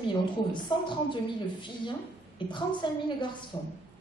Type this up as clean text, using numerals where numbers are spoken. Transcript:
On trouve 130 000 filles et 35 000 garçons.